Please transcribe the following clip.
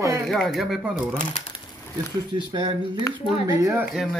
Jeg er med på en 8. Jeg synes, de smager en lille smule mere end.